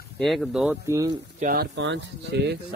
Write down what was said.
1 2 3 4 5 6।